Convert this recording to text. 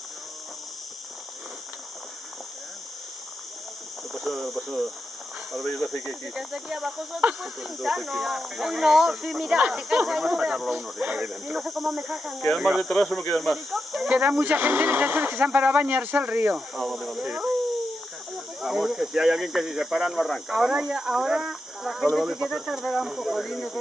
No pasa nada, no pasa nada. Ahora veis la acequia aquí. Que hasta aquí abajo solo te puedes pinchar, ¿no? Uy, no, sí, mira, te caes ahí. Sacarlo a uno si cae dentro. Yo no sé cómo me sacan. ¿Quedan más detrás o no quedan más? Queda mucha gente detrás porque se han parado a bañarse al río. Ah, vale, vale. Vamos, que si hay alguien que si se para no arranca. Ahora la gente que queda tardará un poco.